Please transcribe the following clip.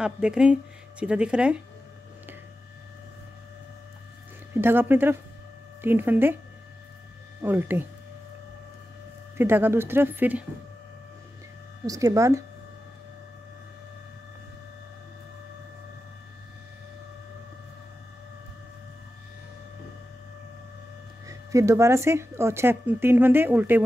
आप देख रहे हैं सीधा दिख रहा है। फिर धागा अपनी तरफ, 3 फंदे उल्टे, फिर धागा दूसरी तरफ, फिर उसके बाद फिर दोबारा से और 6 3 फंदे उल्टे।